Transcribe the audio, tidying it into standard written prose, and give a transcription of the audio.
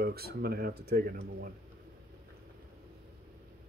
Folks. I'm going to have to take a number one.